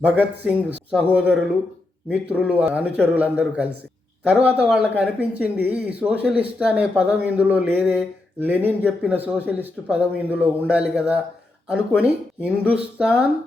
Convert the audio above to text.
భగత్ సింగ్ సహోదరులు, మిత్రులు, అనుచరులందరూ కలిసి. తర్వాత వాళ్ళకి అనిపించింది, ఈ సోషలిస్ట్ అనే పదం ఇందులో లేదే, లెనిన్ చెప్పిన సోషలిస్ట్ పదం ఇందులో ఉండాలి కదా అనుకొని హిందుస్థాన్.